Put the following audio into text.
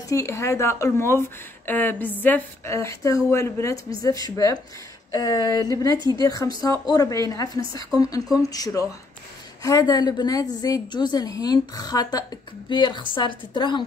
هذا الموف بزاف، حتى هو البنات بزاف شباب. البنات يدير 45 عاف، ننصحكم انكم تشروه. هذا البنات زيت جوز الهند، خطأ كبير، خسارة دراهم.